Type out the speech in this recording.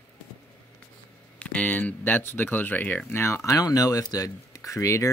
And that's the colors right here. Now, I don't know if the creator